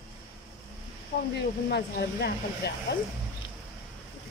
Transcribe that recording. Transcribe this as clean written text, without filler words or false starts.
نبقاو نديرو بالمزهر بالعقل بالعقل.